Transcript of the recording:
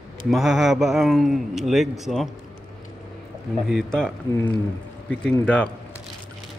Mahahaba ang legs, oh. Yung hita. Peking duck.